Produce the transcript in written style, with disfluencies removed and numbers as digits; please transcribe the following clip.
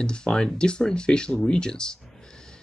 And define different facial regions.